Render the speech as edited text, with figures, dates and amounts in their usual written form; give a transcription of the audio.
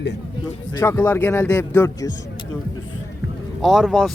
450. Çakılar genelde hep 400. 400. Ağır.